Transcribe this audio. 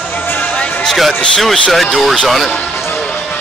It's got the suicide doors on it.